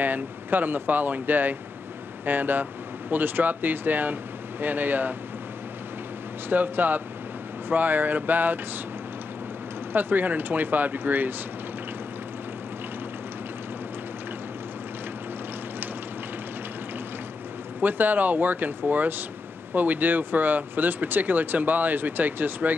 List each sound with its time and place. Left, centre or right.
0.0 s speech: right
6.5 s speech: right
9.9 s speech: right
17.7 s speech: right